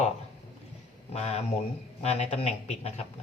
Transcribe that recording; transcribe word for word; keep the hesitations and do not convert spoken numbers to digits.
มาหมุนมาในตำแหน่งปิดนะครับ